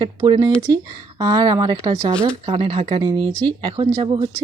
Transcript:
পরে নিয়েছি আর আমার একটা চাদর কানে ঢাকা নিয়ে নিয়েছি। এখন যাব হচ্ছে।